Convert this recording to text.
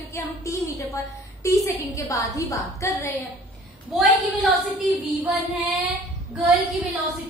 क्योंकि हम t metre पर t second के बाद ही बात कर रहे हैं। बॉय की वेलोसिटी v1 है, गर्ल की वेलोसिटी।